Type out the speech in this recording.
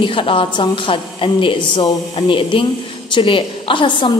Nikhat a chang khat an neh jou aneh ding, chule alhasam.